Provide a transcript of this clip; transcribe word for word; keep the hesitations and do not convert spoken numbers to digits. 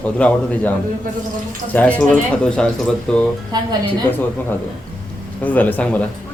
हो, तुला आवडतं ते जाम. चायसोबत खातो, चायसोबत तो. छान झाले ना? चिकनसोबत पण खातो. कसं झालं सांग मला.